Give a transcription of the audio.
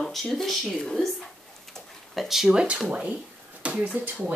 Don't chew the shoes, but chew a toy. Here's a toy.